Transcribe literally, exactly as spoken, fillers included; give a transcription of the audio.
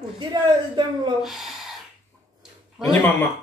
പുതിയൊരു ഇതാണല്ലോ. ഇനി മമ്മ.